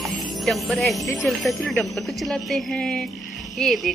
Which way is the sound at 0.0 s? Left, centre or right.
Centre.